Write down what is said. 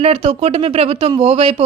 మాట్లాడుతూ కూటమి ప్రభుత్వం ఓవైపు.